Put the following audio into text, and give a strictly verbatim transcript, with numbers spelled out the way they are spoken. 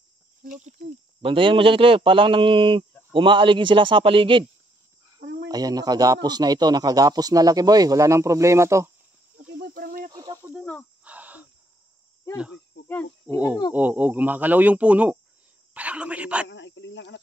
Bantayan mo dyan, Claire. Palang nang umaaligid sila sa paligid. Ayan, nakagapos na ito. Nakagapos na, Lucky Boy. Wala nang problema to. Lucky Boy, parang may nakita ko dun ah. Yan, yan. Oo, oo, oo, gumagalaw yung puno. Parang lumilipad.